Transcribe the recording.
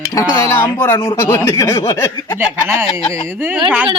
அதெல்லாம் 50 ரூபா 100 ரூபா வேண்டி கிடக்கு போல. இல்ல கண இது.